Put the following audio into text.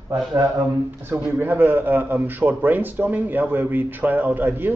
But so we have a short brainstorming, yeah, where we try out ideas.